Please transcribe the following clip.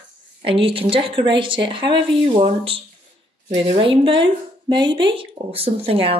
And you can decorate it however you want, with a rainbow maybe, or something else.